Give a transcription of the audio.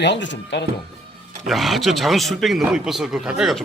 양주 좀 따라줘. 야, 저 작은 술병이 너무 이뻐서 그 가까이 가서.